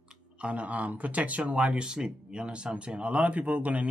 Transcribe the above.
On protection while you sleep. You understand what I'm saying? A lot of people are going to